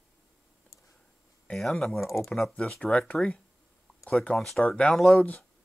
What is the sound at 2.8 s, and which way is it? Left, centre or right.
Speech, left.